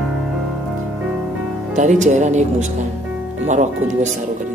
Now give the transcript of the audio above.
તારી ચહેરાની એક મુસ્કાન મારો આખો દિવસ સારો કરી.